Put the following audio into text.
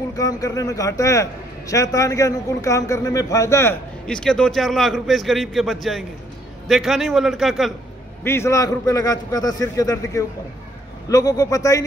काम करने में घाटा है, शैतान के अनुकूल काम करने में फायदा है। इसके 2-4 लाख रुपए इस गरीब के बच जाएंगे। देखा नहीं वो लड़का कल 20 लाख रुपए लगा चुका था सिर के दर्द के ऊपर, लोगों को पता ही नहीं।